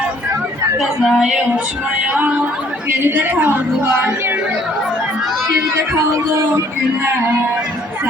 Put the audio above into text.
Fezaya uçmaya geride kaldılar. Geride kaldı o günler.